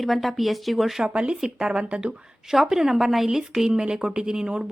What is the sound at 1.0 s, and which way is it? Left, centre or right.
Speech, right.